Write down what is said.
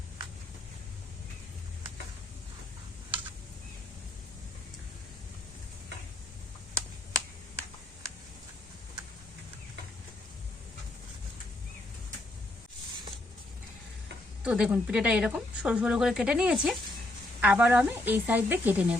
তো দেখুন পিঠেটা এরকম সরু সরু করে কেটে নিয়েছি। আবারও আমি এই সাইড দিয়ে কেটে নেব।